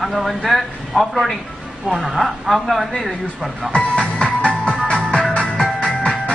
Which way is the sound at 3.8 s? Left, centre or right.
Left.